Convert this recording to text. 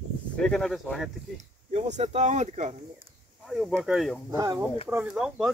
Seca, né, pessoal? A gente tem que... E você tá onde, cara? Aí o banco aí, ó. Um banco vamos improvisar um banco.